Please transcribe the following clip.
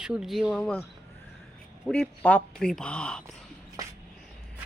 সূর্যি মামা, ওরে বাপ রে বাপ।